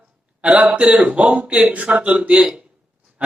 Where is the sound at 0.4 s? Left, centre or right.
Right.